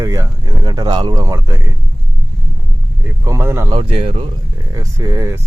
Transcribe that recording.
Area, ఎందుకంటే రాళ్ళు కూడా పడతాయి. ఎక్కువ మందిని అలౌట్ చేయరు.